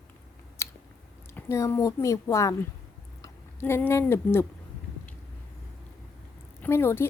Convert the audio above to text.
เนื้อมูสมีความ แน่นๆหนึบๆ ไม่รู้ที่